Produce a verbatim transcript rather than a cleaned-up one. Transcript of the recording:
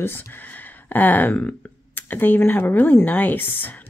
Um, they even have a really nice